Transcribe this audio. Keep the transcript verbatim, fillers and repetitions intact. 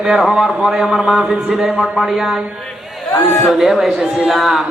বের হওয়ার পরে আমার মাহফিল ছিল এই মঠবাড়িয়ায়, আমি চলেও এসেছিলাম।